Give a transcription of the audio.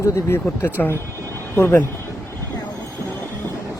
যদি বিয়ে করতে চায়, করবেন? হ্যাঁ, অবশ্যই, আমার কোনো সমস্যা।